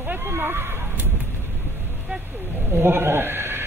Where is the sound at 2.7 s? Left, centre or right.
Right.